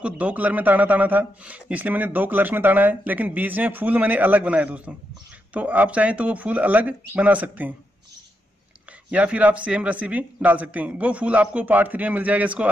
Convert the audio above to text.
को दो कलर में ताना ताना था, इसलिए मैंने दो कलर्स में ताना है, लेकिन बीच में फूल मैंने अलग बनाया दोस्तों। तो आप चाहें तो वो फूल अलग बना सकते हैं या फिर आप सेम रस्सी भी डाल सकते हैं। वो फूल आपको पार्ट 3 में मिल जाएगा, इसको।